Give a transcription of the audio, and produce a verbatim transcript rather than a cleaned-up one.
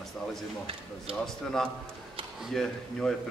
Nalazimo zdravstvena, je njoj je.